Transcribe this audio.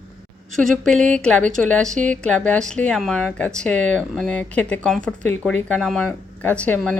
সুযোগ পেলেই ক্লাবে চলে আসি। ক্লাবে আসলেই আমার কাছে মানে খেতে কমফোর্ট ফিল করি, কারণ আমার কাছে মানে।